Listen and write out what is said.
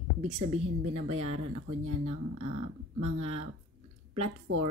Ibig sabihin, binabayaran ako niya ng mga platform.